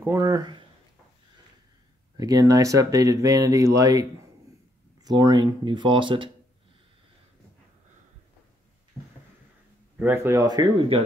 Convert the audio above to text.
Corner. Again, nice updated vanity, light, flooring, new faucet. Directly off here, we've got